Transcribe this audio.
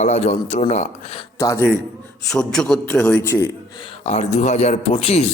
যন্ত্রণা তাদের সহ্য করতে হয়েছে। আর 2025।